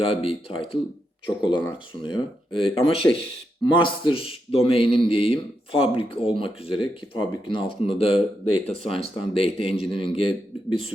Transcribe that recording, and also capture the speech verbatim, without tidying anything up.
Bir title. Çok olanak sunuyor. Ee, ama şey, master domainim diyeyim, Fabric olmak üzere ki Fabric'in altında da Data Science'dan Data Engineering'e bir sürü.